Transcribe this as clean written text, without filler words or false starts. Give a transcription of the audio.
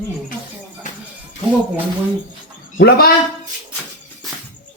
હું કહું, phone phone. ગુલાબા.